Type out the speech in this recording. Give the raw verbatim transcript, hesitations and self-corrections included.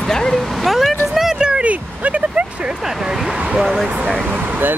Dirty? My lens is not dirty. Look at the picture. It's not dirty. Well, it looks dirty. That